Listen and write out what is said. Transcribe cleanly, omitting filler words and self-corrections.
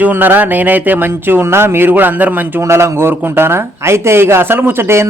ఉన్నారా? నేనైతే మంచిగా ఉన్నా, మీరు కూడా అందరు మంచిగా ఉండాలని కోరుకుంటానా. అయితే ఇక అసలు ముచ్చట.